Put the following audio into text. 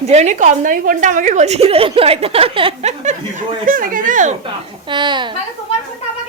যেমনি কম দামি ফোনটা আমাকে গছিয়ে দেবে হয়তো। Vivo X100। হ্যাঁ। মানে তোমার ফোনটা আমাকে।